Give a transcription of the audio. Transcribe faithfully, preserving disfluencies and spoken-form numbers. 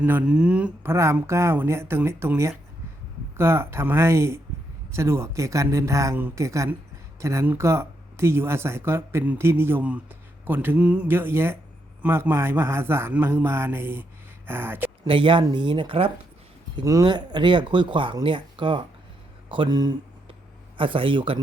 นนพระรามเก้าเนี่ยตรงนี้ตรงเนี้ย ก็ทำให้ สะดวกแก่การเดินทางแก่การฉะนั้นก็ที่อยู่อาศัยก็เป็นที่นิยมคนถึงเยอะแยะมากมายมหาศาลมหึมาใน ในย่านนี้นะครับ ถึงเรียกห้วยขวางเนี่ยก็ คน อาศัยอยู่กัน